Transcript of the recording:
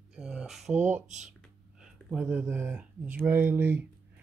forts, whether they're Israeli,